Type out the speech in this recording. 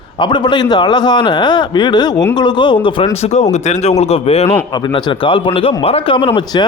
அப்படிப்பட்ட இந்த அழகான வீடு உங்களுக்கோ உங்கள் ஃப்ரெண்ட்ஸுக்கோ உங்கள் தெரிஞ்சவங்களுக்கோ வேணும் அப்படின்னாச்சுன்னா கால் பண்ணுங்க. மறக்காமல் நம்ம.